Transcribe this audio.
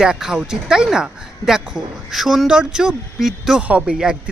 দেখা উচিত, তাই না? দেখো, সৌন্দর্য বৃদ্ধ হবেই একদিন।